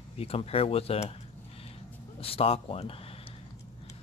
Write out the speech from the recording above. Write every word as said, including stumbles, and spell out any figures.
If you compare with a stock one.